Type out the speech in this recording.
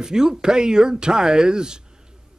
If you pay your tithes,